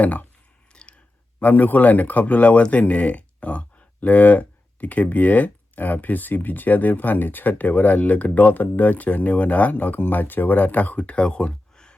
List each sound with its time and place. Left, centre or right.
0.0 s speech: left
0.7 s a sound: left
1.4 s speech: left; by 11.9 s centre